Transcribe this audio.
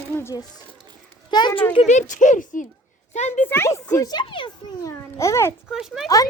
Oynayacağız. Sen çünkü bir kirsin. Sen bir pissin. Koşamıyorsun yani. Evet. Koşmak.